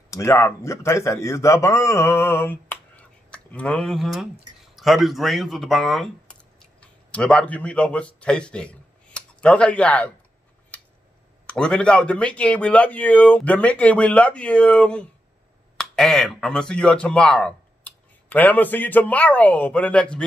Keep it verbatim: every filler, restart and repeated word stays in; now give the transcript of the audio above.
Y'all, this potato salad is the bomb. Mm-hmm. Hubby's greens was the bomb. The barbecue meatloaf was tasty. Okay, you guys. We're gonna go. Demiki, we love you. Demiki, we love you. And I'm gonna see you all tomorrow. And I'm gonna see you tomorrow for the next video.